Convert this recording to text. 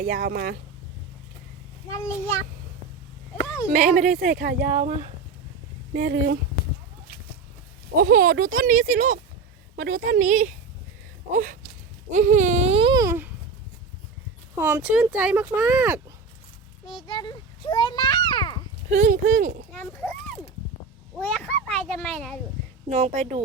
ยาวมา นั่นเรียบ แม่ไม่ได้ใส่ขายาวมา แม่ลืม โอ้โห ดูต้นนี้สิลูก มาดูต้นนี้ โอ้อือหือ หอมชื่นใจมาก มีต้นช่วยแม่ ๆ พึ่งพึ่ง น้ำผึ้งอุ้ยเข้าไปทำไมนะลูก น้องไปดู